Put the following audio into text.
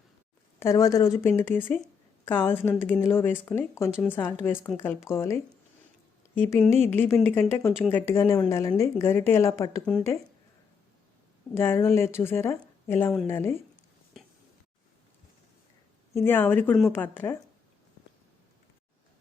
తర్వాత రోజు పిండి తీసి కావాల్సినంత గిన్నెలో వేసుకుని కొంచెం సాల్ట్ వేసుకుని కలుపుకోవాలి. ఈ పిండి ఇడ్లీ పిండి కంటే కొంచెం గట్టిగానే ఉండాలండి. గరిటె ఎలా పట్టుకుంటే జారడం లేదు చూసారా, ఎలా ఉండాలి. ఇది ఆవిరి కుడుము పాత్ర.